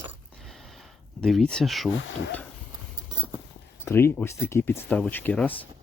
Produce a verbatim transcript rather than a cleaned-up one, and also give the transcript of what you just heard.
Дивіться, що тут. Три ось такі підставочки. Раз.